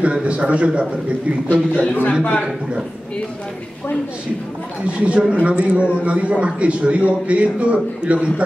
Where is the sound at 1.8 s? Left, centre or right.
Left.